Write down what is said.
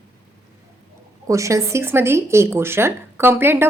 Question सिक्समधील A question, complete the.